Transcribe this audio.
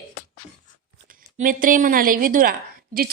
मैत्रेय म्हणाले, विदुरा, जिच्या